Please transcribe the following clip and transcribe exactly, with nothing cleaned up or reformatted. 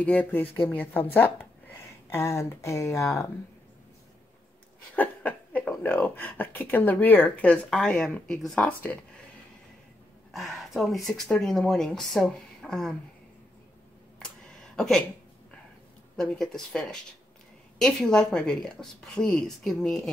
You did, please give me a thumbs up and a, um, I don't know, a kick in the rear, 'cause I am exhausted. Uh, it's only six thirty in the morning, so, um, okay, let me get this finished. If you like my videos, please give me a